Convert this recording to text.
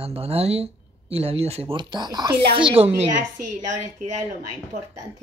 A nadie y la vida se porta Es que la así conmigo. Honestidad, sí, la honestidad es lo más importante.